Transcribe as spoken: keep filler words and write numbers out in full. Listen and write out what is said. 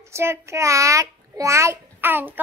Subscribe, like, and.